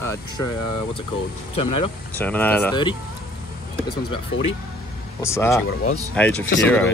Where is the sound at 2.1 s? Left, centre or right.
Centre.